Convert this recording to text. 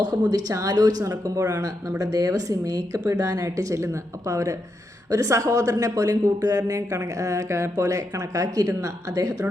മോഹമുദിച്ച് ആലോചിച്ച് നടക്കുമ്പോഴാണ് നമ്മുടെ ദേവസി മേക്കപ്പ് ഇടാനായിട്ട് ചെല്ലുന്നത്. അപ്പോൾ അവർ ഒരു സഹോദരനെ പോലെയും കൂട്ടുകാരനെയും പോലെ കണക്കാക്കിയിരുന്ന അദ്ദേഹത്തിനോട്.